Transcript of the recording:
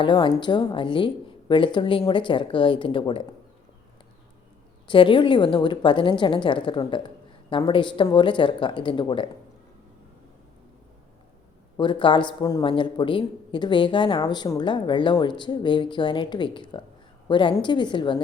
നാലോ അഞ്ചോ അല്ലി വെളുത്തുള്ളിയും കൂടെ ചേർക്കുക ഇതിന്റെ കൂടെ. ചെറിയുള്ളി വന്ന് ഒരു 15 എണ്ണം ചേർത്തിട്ടുണ്ട്. നമ്മുടെ ഇഷ്ടം പോലെ ചേർക്കുക ഇതിന്റെ കൂടെ. ഒരു 1/4 സ്പൂൺ മഞ്ഞൾപ്പൊടിയും ഇത് വേകാൻ ആവശ്യമുള്ള വെള്ളം ഒഴിച്ച് വേവിക്കുവാനായിട്ട് വയ്ക്കുക. ഒരു 5 വിസിൽ വന്ന്.